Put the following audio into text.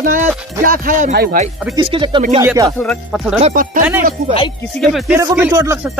क्या खाया भाई? भाई अभी किसके चक्कर में क्या? पत्थर रख, पत्थर रख। पत्थर नहीं, भाई किसी के तेरे को भी चोट लग सकता।